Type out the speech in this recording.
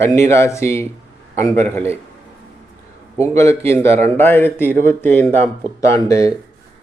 கன்னிராசி அன்பர்களே, உங்களுக்கு இந்த 2025ஆம் புத்தாண்டு.